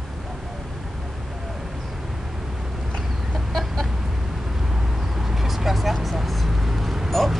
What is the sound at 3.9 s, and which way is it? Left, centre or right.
Vehicle, centre.